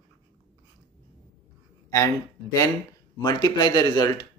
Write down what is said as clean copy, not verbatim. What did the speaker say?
and then multiply the result